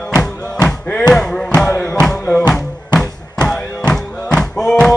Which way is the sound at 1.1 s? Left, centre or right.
Centre.